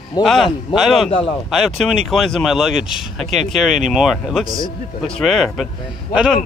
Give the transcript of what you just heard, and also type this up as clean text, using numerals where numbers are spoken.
More than dollar. I have too many coins in my luggage. I can't carry any more. It looks rare, but I don't.